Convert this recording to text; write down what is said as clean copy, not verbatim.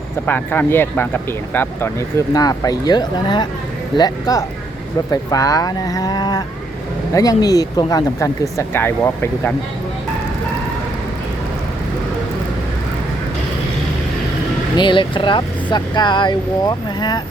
สะพานข้ามแยกบางกะปินะครับ ตอนนี้คืบหน้าไปเยอะแล้วนะฮะ และก็รถไฟฟ้านะฮะ แล้วยังมีโครงการสำคัญคือสกายวอล์กไปดูกัน นี่เลยครับสกายวอล์กนะฮะ